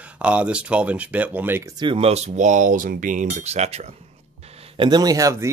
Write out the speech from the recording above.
This 12-inch bit will make it through most walls and beams, etc. And then we have